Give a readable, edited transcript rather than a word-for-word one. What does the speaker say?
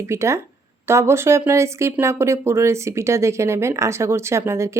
রেসিপিটা। তো অবশ্যই আপনারা স্কিপ না করে পুরো রেসিপিটা দেখে নেবেন, আশা করছি আপনাদেরকে।